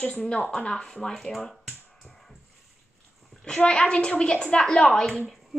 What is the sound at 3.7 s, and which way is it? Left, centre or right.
A child's voice, centre.